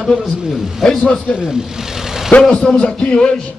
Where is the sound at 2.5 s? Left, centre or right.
Centre.